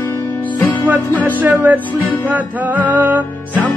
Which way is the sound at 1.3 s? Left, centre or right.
Right.